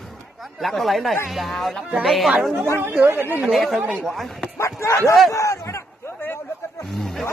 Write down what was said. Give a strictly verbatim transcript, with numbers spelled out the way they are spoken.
Lắc nó lấy này. Đè đè thương mình quá.